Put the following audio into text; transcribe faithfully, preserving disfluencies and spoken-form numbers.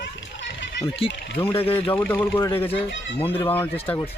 মানে কি? জমিটাকে জবরদখল করে রেখেছে, মন্দির বানানোর চেষ্টা করছে।